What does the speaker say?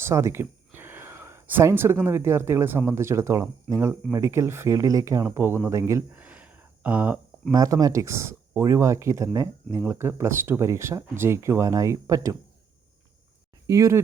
സാധിക്കും. സയൻസ് എടുക്കുന്ന വിദ്യാർത്ഥികളെ സംബന്ധിച്ചിടത്തോളം നിങ്ങൾ മെഡിക്കൽ ഫീൽഡിലേക്കാണ് പോകുന്നതെങ്കിൽ മാത്തമാറ്റിക്സ് ഒഴിവാക്കി തന്നെ നിങ്ങൾക്ക് +2 പരീക്ഷ ജയിക്കുവാനായി പറ്റും. ഈ ഒരു